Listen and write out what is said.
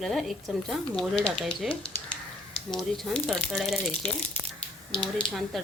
आपल्याला एक चमचा मोहरी टाकायचे. मोहरी छान तडतडायला द्यायची. मोहरी छान.